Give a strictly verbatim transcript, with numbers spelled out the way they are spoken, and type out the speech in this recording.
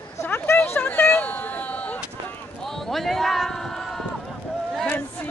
Chantez, chantez! On est là! Même si